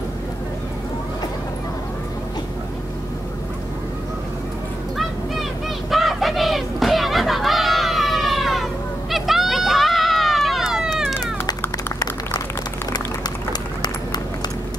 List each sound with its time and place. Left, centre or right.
4.9 s a sound: centre
9.1 s run: centre
12.9 s run: left